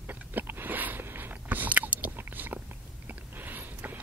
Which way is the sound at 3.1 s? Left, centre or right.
Right.